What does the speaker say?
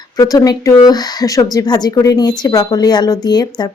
প্রথমে একটু সবজি ভাজি করে নিয়েছি ব্রকলি আলু দিয়ে।